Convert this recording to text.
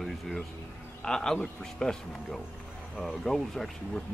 Is I look for specimen gold. Gold is actually worth